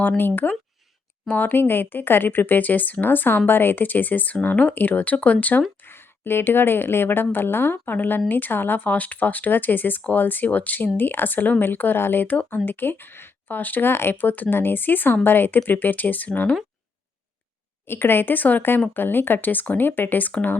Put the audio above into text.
Morning అయితే curry prepare చేస్తున్నా. సాంబార్ అయితే చేసేస్తున్నాను. ఈరోజు కొంచెం లేటుగా లేవడం వల్ల పనులన్నీ చాలా ఫాస్ట్గా చేసేసుకోవాల్సి వచ్చింది. అసలు మెలకువ రాలేదు. అందుకే ఫాస్ట్గా అయిపోతుందనేసి సాంబార్ అయితే ప్రిపేర్ చేస్తున్నాను. ఇక్కడైతే సొరకాయ ముక్కల్ని కట్ చేసుకొని పెట్టేసుకున్నాను.